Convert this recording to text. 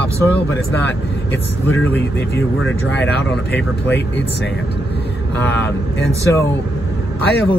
Topsoil, but it's not, it's literally, if you were to dry it out on a paper plate, it's sand. And so I have